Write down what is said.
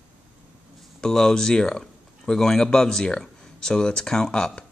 Below 0. We're going above 0. So let's count up.